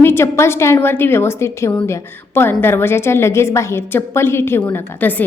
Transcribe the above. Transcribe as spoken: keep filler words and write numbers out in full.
तुम्ही चप्पल स्टँडवरती व्यवस्थित ठेवून द्या, पण दरवाजाच्या लगेच बाहेर चप्पल ही ठेवू नका. तसेच.